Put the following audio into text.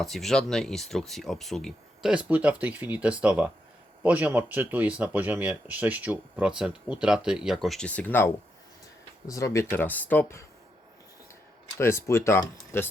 W żadnej instrukcji obsługi. To jest płyta w tej chwili testowa. Poziom odczytu jest na poziomie 6% utraty jakości sygnału. Zrobię teraz stop. To jest płyta testowa.